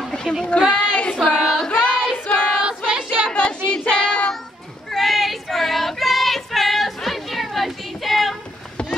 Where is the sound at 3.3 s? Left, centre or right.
Left.